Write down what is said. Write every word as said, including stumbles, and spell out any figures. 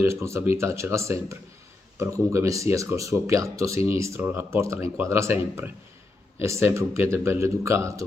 Di responsabilità ce l'ha sempre, però comunque Messias col suo piatto sinistro la porta la inquadra sempre, è sempre un piede bello educato.